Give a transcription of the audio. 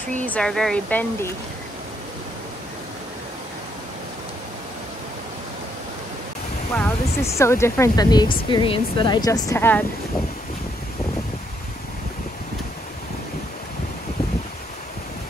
Trees are very bendy. Wow, this is so different than the experience that I just had.